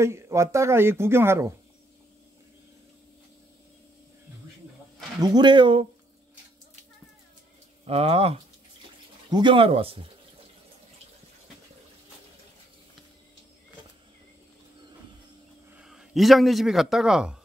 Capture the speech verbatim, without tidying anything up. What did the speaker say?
왔다가 이 구경하러. 누구신가? 누구래요? 아, 구경하러 왔어요. 이장네 집에 갔다가.